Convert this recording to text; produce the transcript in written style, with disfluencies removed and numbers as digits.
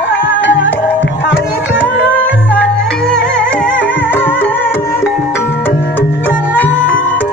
Paribasane.